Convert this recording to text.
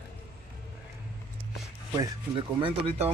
Pues le comento, ahorita.